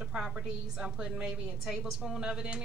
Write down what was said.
The properties, I'm putting maybe a tablespoon of it in.